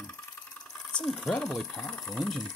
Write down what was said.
It's an incredibly powerful engine.